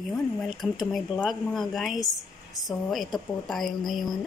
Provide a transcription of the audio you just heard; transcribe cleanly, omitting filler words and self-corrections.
Yun, welcome to my vlog mga guys. So, ito po tayo ngayon.